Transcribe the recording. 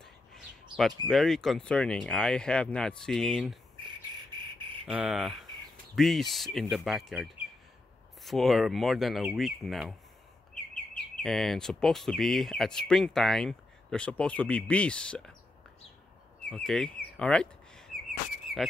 But very concerning, I have not seen bees in the backyard for more than a week now. And supposed to be at springtime, there's supposed to be bees. Okay, all right.